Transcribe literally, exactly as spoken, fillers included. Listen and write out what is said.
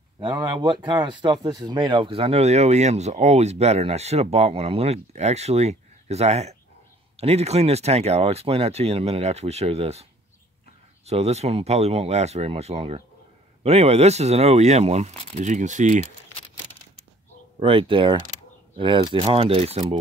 I don't know what kind of stuff this is made of, because I know the O E M is always better, and I should have bought one. I'm gonna actually, because I, I need to clean this tank out. I'll explain that to you in a minute after we show this. So this one probably won't last very much longer. But anyway, this is an O E M one. As you can see right there, it has the Hyundai symbol.